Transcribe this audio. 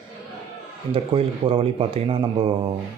இந்த கோயிலுக்கு போகிற வழி பார்த்திங்கன்னா நம்ம.